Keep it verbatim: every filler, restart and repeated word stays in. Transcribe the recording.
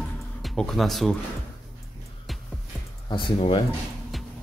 Okna sú asi nové.